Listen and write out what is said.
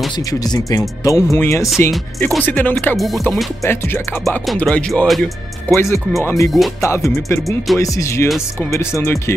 Não senti o desempenho tão ruim assim, e considerando que a Google tá muito perto de acabar com o Android Oreo, coisa que o meu amigo Otávio me perguntou esses dias conversando aqui.